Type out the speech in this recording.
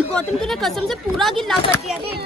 गौतम तूने कसम से पूरा गिल्ला कर दिया। देख।